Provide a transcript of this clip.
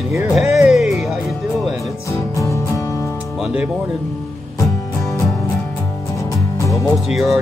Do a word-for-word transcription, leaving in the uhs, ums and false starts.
Here. Hey, how you doing? It's Monday morning. Well, most of you are already.